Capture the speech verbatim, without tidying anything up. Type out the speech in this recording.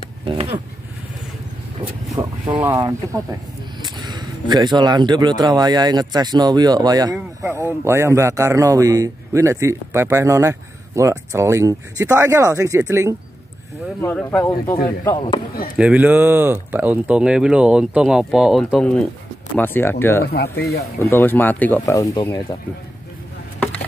Nah. Kok iso landhep kok teh? Gak iso landhep lho, tra wayahe ngecesno wi kok, wayah wayah bakarno wi. Wi nek dipepehno neh engko celing. Sitoke iki lho sing sik celing. Kuwi mare pek untunge tok lho. Ya wi lho, pek untunge wi lho, untung apa? Untung masih ada. Untung wis mati ya. Untung wis mati kok pek untunge cah.